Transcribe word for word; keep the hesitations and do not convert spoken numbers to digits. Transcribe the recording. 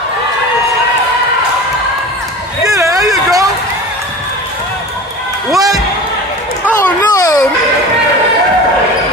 Get it, there you go. What? Oh no!